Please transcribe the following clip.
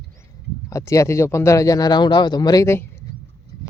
અત્યારથી જો 15,000ના રાઉન્ડ આવે તો મરી જાય.